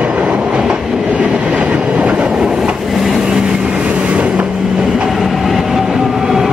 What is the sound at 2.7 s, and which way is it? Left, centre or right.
Vehicle, centre.